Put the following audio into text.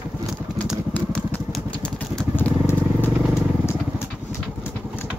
(no speech)